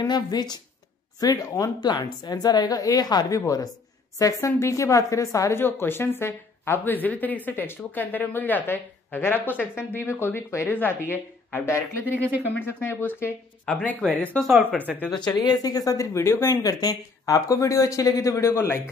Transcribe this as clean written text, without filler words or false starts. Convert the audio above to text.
Which feed on plants, answer आएगा ए herbivorous. Section B की बात करें, सारे जो क्वेश्चंस है आपको इजीली तरीके से टेक्स्ट बुक के अंदर मिल जाता है। अगर आपको सेक्शन बी में कोई भी क्वेरीज आती है आप डायरेक्टली तरीके से कमेंट सेक्शन में पूछ के अपने क्वेरीज को सॉल्व कर सकते हो। तो चलिए इसी के साथ वीडियो को एंड करते हैं। आपको वीडियो अच्छी लगी तो वीडियो को लाइक।